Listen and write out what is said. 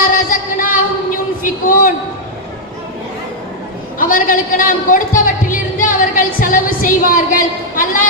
ரஸக்னாஹும் யுன்ஃபிகூன். அவர்களுக்கு நாம் கொடுத்தவற்றிலிருந்து அவர்கள் செலவு செய்வார்கள். அல்லாஹ்.